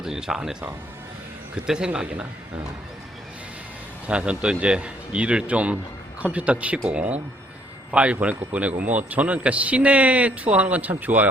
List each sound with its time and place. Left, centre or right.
0.0 s a man's voice: centre
1.6 s a man's voice: centre
4.0 s a man's voice: centre